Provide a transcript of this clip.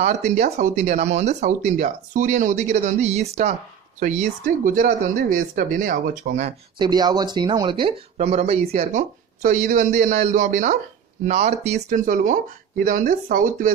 North India, south India. நம்ம வந்து south India. சூரியன் உதிக்கிறது வந்து ஈஸ்டா, ஸோ ஈஸ்ட்டு, குஜராத் வந்து வெஸ்ட் அப்படின்னு ஞாபகம் வச்சுக்கோங்க. ஸோ இப்படி ஞாபகம் வச்சிட்டிங்கன்னா உங்களுக்கு ரொம்ப ரொம்ப ஈஸியாக இருக்கும். ஸோ இது வந்து என்ன எழுதுவோம் அப்படின்னா நார்த் ஈஸ்ட்டுன்னு சொல்லுவோம். இதை வந்து சவுத்.